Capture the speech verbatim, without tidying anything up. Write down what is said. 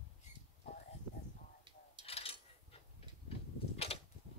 R S S I low.